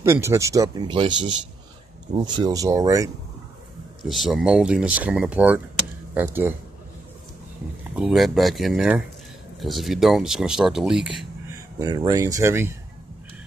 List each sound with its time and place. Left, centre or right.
0.0 s speech: centre
4.0 s speech: centre
7.9 s speech: centre
11.8 s speech: centre